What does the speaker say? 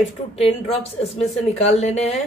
5 to 10 drops इसमें से निकाल लेने हैं।